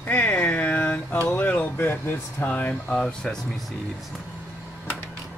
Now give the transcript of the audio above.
And a little bit this time of sesame seeds.